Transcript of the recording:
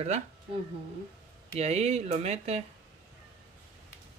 ¿Verdad? Y ahí lo mete.